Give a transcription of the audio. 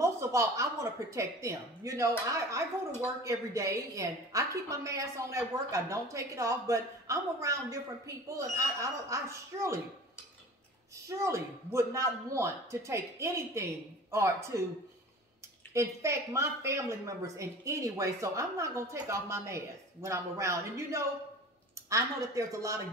Most of all, I want to protect them. You know, I go to work every day and I keep my mask on at work. I don't take it off, but I'm around different people, and I surely, surely would not want to take anything or to infect my family members in any way. So I'm not going to take off my mask when I'm around. And you know, I know that there's a lot of